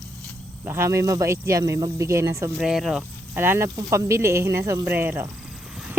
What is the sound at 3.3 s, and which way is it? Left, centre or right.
Speech, right.